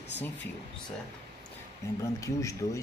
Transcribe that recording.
sem fio, certo? Lembrando que os dois